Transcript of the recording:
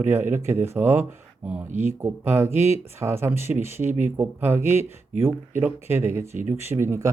이렇게 돼서 2 곱하기 4, 3, 12, 12 곱하기 6 이렇게 되겠지. 6, 10이니까.